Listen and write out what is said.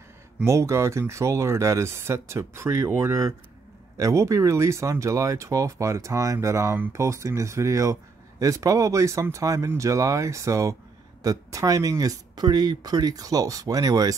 Moga controller that is set to pre-order. It will be released on July 12th by the time that I'm posting this video. It's probably sometime in July, so the timing is pretty, pretty close. Well, anyways,